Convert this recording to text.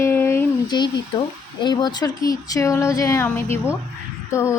নিজেই দিত। এই বছর কি ইচ্ছে হলো যে আমি দিব, তো।